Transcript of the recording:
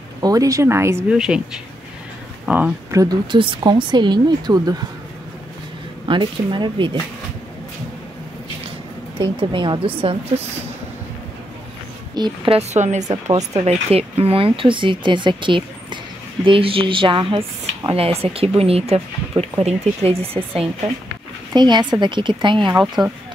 Originais, viu, gente? Ó, produtos com selinho e tudo. Olha que maravilha. Tem também, ó, do Santos. E pra sua mesa posta vai ter muitos itens aqui. Desde jarras, olha essa aqui bonita, por R$ 43,60. Tem essa daqui que tá em alta.